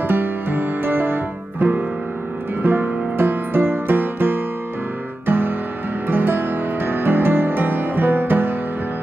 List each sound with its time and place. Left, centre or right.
0.1 s music: right